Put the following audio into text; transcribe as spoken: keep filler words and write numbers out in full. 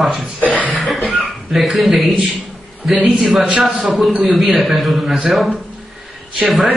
Faceți. Plecând de aici, gândiți-vă ce ați făcut cu iubire pentru Dumnezeu, ce vreți.